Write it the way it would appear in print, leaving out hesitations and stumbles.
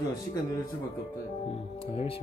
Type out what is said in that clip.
씻어 내릴 수밖에 없다. 아유.